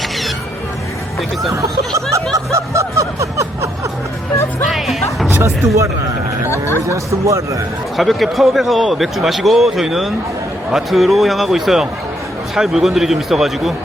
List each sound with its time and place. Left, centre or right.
1.9 s a man's voice: right
2.3 s snicker: right
4.7 s music: centre
5.3 s speech: right
6.5 s speech: left
6.8 s a man's voice: right
7.9 s speech: centre